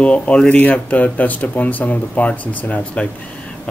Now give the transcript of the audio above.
Already have touched upon some of the parts in Synapse, like